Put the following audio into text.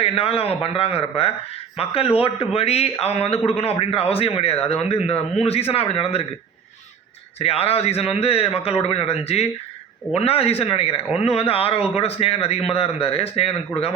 என்ன வேணாலும் அவங்க பண்ணுறாங்கிறப்ப மக்கள் ஓட்டுப்படி அவங்க வந்து கொடுக்கணும் அப்படின்ற அவசியம் கிடையாது. அது வந்து இந்த 3 சீசனாக அப்படி நடந்திருக்கு. சரி, 6வது சீசன் வந்து மக்கள் ஓட்டுப்படி நடந்துச்சு. 1வது சீசன் நினைக்கிறேன், ஒன்று வந்து ஆரவு கூட ஸ்நேகன் அதிகமாக தான் இருந்தார். ஸ்நேகனுக்கு கொடுக்காம.